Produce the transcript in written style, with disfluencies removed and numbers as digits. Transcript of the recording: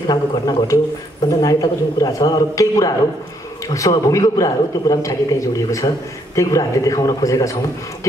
खालको घटना घट्यो भन्दा नागरिकताको जुन कुरा छ, अरू केही कुराहरू भूमिको कुराहरू, त्यो कुरा पनि ठ्याक्कै त्यहीँ जोडिएको छ। त्यही कुरा हामीले देखाउन खोजेका छौँ।